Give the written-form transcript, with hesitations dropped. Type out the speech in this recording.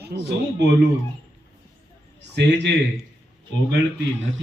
શું બોલું? સેજે ઓગળતી નથી.